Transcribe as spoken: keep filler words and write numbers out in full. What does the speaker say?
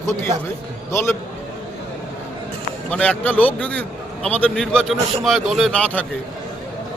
ক্ষতি হবে দলে, মানে একটা লোক যদি আমাদের নির্বাচনের সময় দলে না থাকে।